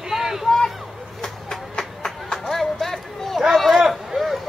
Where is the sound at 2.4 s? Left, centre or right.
Centre.